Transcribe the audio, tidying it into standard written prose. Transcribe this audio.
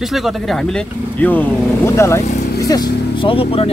त्यसले गर्दाखेरि हामीले यो मुद्दालाई विशेष सौगो पुरानी।